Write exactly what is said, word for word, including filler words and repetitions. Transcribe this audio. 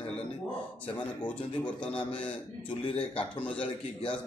ହେଲାନି। ସେମାନେ କହୁଛନ୍ତି ବର୍ତ୍ତମାନ ଆମେ ଚୁଲିରେ କାଠ ନ ଜାଳିକି ଗ୍ୟାସ୍।